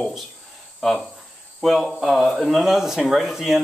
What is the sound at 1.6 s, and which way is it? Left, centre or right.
Speech, centre.